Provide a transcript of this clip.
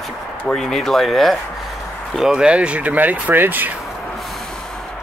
Where you need to light it at. Below that is your Dometic fridge.